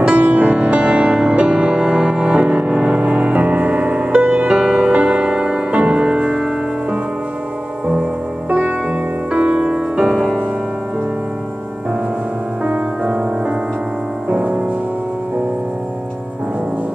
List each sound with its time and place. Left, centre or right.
0.0 s music: right
7.8 s music: right
9.9 s music: centre
12.6 s music: right